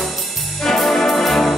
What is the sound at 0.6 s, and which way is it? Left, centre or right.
Brass instrument, centre.